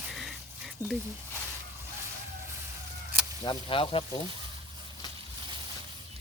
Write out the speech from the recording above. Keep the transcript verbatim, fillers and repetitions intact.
ดึง ยามเช้าครับผม